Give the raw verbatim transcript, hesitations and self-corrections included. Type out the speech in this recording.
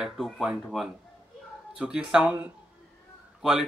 Two point one. चूँकि sound quality.